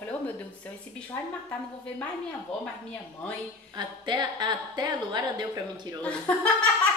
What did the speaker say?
Falei, oh meu Deus do céu, esse bicho vai me matar, não vou ver mais minha avó, mais minha mãe. Até a Luara deu pra mentiroso.